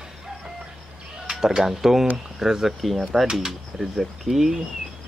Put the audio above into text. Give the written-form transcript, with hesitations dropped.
Tergantung rezekinya tadi, rezeki.